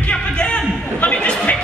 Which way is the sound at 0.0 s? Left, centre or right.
Left.